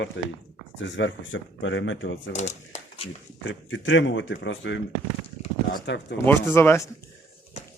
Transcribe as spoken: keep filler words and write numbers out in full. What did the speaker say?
І це зверху все перемити, оце во, і підтримувати просто. А так то А можете завести?